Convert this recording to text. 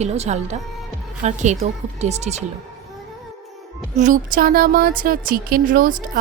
ঝালটা, আর খেতেও খুব টেস্টি ছিল। রূপচাঁদা মাছ, চিকেন রোস্ট।